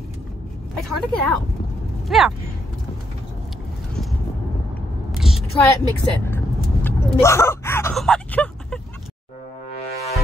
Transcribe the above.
It's hard to get out. Yeah. Try it, mix it. Mix it. Oh my god.